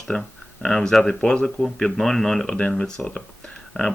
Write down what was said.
Взяти позику під 0,01%.